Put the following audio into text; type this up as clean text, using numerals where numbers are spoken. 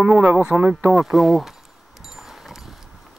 Nous on avance en même temps un peu en haut.